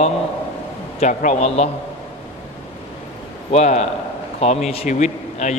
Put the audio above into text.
ง จากพระองค์อัลลอฮ์ ว่าขอมีชีวิตอา